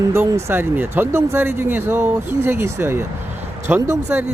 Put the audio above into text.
전동쌀입니다. 전동쌀이 중에서 흰색이 있어요. 전동쌀이.